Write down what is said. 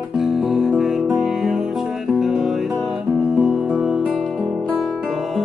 Te nel mio cercai d'amor.